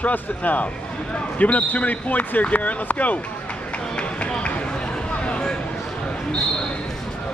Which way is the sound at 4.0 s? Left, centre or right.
Left.